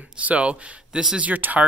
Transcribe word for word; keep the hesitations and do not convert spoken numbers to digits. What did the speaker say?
So this is your target.